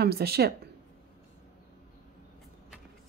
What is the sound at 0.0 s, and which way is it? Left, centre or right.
Speech, right.